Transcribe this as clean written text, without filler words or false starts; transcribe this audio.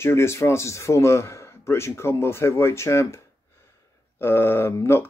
Julius Francis, the former British and Commonwealth heavyweight champ, knocked